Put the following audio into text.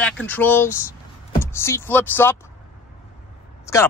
Back controls, seat flips up. It's got a